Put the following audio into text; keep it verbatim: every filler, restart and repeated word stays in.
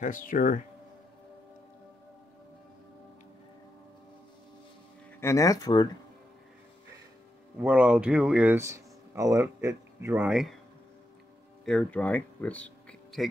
Texture. And afterward, what I'll do is I'll let it dry, air dry, which takes